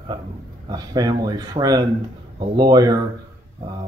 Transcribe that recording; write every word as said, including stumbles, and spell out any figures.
Um, a family friend, a lawyer, uh,